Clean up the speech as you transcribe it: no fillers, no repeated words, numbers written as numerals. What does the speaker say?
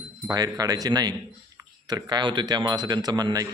बाहेर काढायची नाही. तर काय होतं त्यामुळे असं त्यांचं म्हणणं आहे.